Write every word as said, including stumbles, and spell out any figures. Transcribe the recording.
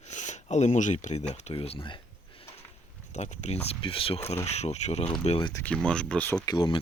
Але може, і прийде, хто його знає. Так, в принципі, все хорошо. Вчора робили такий марш-бросок кілометр.